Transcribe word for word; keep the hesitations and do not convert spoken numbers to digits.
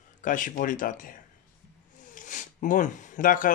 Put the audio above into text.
Ca și politate. Bun, dacă